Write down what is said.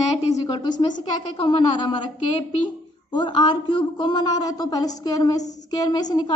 Net is equal to, इसमें से क्या क्या कॉमन आ रहा है हमारा, के पी और are cube common आ रहा है, तो पहले स्क्वायर में से निकाल।